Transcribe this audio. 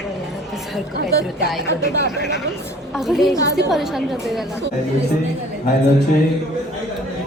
सारखं काहीतरी होते आई. अगं, ही नुसती परेशान करते त्याला. Hello check. Hello check.